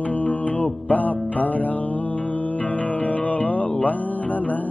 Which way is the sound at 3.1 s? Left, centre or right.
Left.